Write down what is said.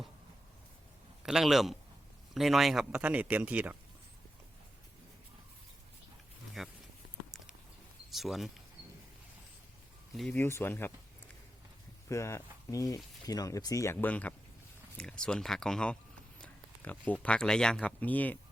กำลังเริ่ม น้อยๆครับบ่ทันได้เต็มที่ดอก ครับ สวน รีวิวสวนครับ เพื่อมีพี่น้อง FC อยากเบิ่งครับ นี่ก็สวนผักของเขา ก็ปลูกผักหลายอย่างครับ มี